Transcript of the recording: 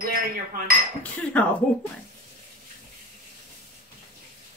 Wearing your poncho. No.